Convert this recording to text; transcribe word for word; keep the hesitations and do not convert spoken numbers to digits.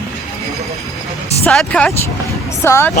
Saat kaç? Saat